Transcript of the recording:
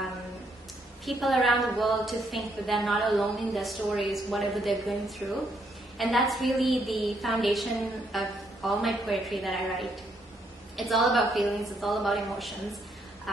people around the world to think that they're not alone in their stories, whatever they're going through. And that's really the foundation of all my poetry that I write. It's all about feelings, it's all about emotions.